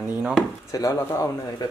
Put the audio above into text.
นี้เนาะเสร็จแล้วเราก็เอาเนยไป